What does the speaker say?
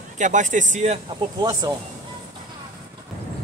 Que abastecia a população.